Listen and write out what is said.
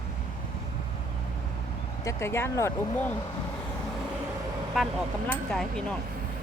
จักรยานลอดอุโมงค์ ปั่นออกกำลังกายพี่น้อง